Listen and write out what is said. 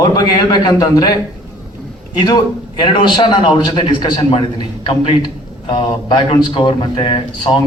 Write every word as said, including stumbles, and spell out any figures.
ಅವ್ರ ಬಗ್ಗೆ ಹೇಳ್ಬೇಕಂತಂದ್ರೆ, ಇದು ಎರಡು ವರ್ಷ ನಾನು ಅವ್ರ ಜೊತೆ ಡಿಸ್ಕಷನ್ ಮಾಡಿದ್ದೀನಿ, complete background score ಮತ್ತೆ ಸಾಂಗ್.